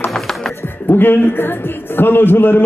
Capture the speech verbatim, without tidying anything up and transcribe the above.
Bugün kanocularımız